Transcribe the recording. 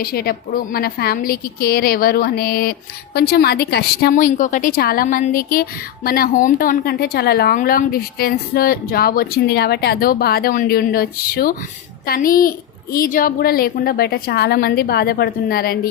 చేసేటప్పుడు మన ఫ్యామిలీకి కేర్ ఎవరు అనే కొంచెం అది కష్టము. ఇంకొకటి చాలామందికి మన హోమ్ టౌన్ కంటే చాలా లాంగ్ లాంగ్ డిస్టెన్స్లో జాబ్ వచ్చింది కాబట్టి అదో బాధ ఉండి ఉండొచ్చు. కానీ ఈ జాబ్ కూడా లేకుండా బయట చాలామంది బాధపడుతున్నారండి.